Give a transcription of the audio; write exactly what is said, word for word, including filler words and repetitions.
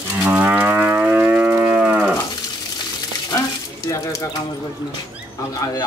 হ্যাঁ, তুই একা একা কামড় করিস না।